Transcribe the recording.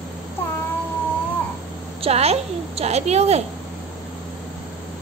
चाय, चाय पियोगे?